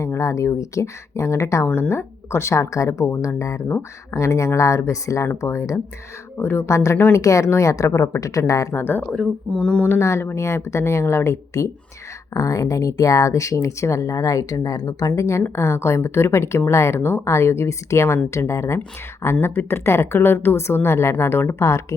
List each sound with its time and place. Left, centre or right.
0.0 s speech: left
8.8 s speech: left
9.1 s speech: centre
9.9 s speech: left